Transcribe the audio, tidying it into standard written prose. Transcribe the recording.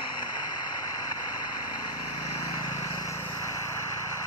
(no speech)